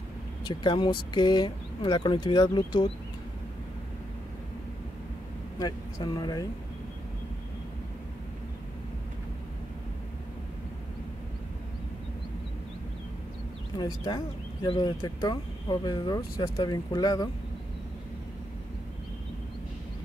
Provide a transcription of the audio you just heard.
Checamos que la conectividad Bluetooth, ay, esa no era ahí. Ahí está, ya lo detectó, OB2 ya está vinculado.